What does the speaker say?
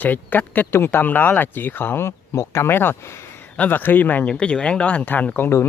Sẽ cách cái trung tâm đó là chỉ khoảng 100 m thôi. Và khi mà những cái dự án đó hình thành, con đường.